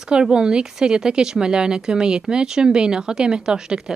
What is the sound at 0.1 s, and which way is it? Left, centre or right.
Speech, centre.